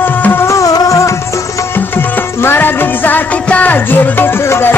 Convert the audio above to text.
مارا بگزا کتا گرگت۔